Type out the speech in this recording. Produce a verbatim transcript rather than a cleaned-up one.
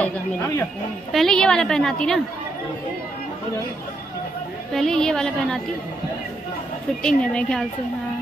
पहले ये वाला पहनाती ना, पहले ये वाला पहनाती, फिटिंग है मेरे ख्याल से। हाँ।